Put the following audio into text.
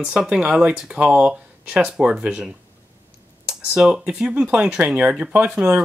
Something I like to call chessboard vision. So if you've been playing Trainyard, you're probably familiar